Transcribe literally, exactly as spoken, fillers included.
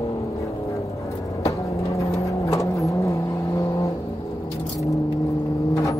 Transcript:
(no speech)